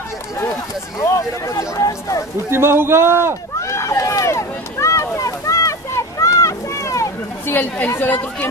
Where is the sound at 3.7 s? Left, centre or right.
Left.